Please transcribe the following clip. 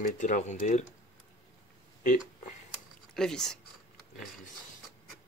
Mettez la rondelle et la vis. La vis.